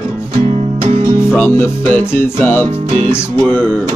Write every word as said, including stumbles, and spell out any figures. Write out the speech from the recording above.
From the fetters of this world.